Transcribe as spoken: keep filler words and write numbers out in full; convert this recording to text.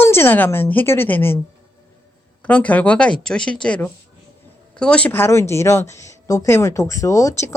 지나가면 해결이 되는 그런 결과가 있죠, 실제로. 그것이 바로 이제 이런 노폐물 독소, 찌꺼.